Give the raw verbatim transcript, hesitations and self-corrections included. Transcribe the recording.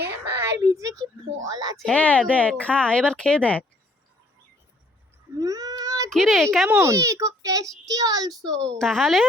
আমার ভিতরে কি ফল আছে? হ্যাঁ দেখ, খা এবার, খেয়ে দেখ। কি রে, কেমন? খুব টেস্টি অলসো। তাহলে।